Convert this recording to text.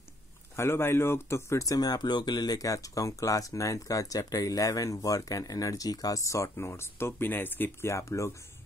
Hello भाई लोग, तो फिर से मैं आप लोगों के लिए लेके आ चुका हूँ क्लास 9th का chapter 11 work and energy का शॉर्ट नोट्स। तो बिना स्किप किए आप लोग।